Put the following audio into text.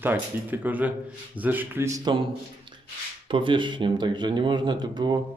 Taki, tylko że ze szklistą powierzchnią, także nie można tu było.